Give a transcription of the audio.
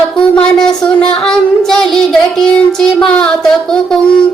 మనసున అంజలి ఘటించి మాతకు.